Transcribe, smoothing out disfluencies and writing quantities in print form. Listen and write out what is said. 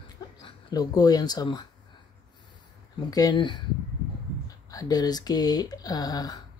Logo yang sama. Mungkin ada rezeki.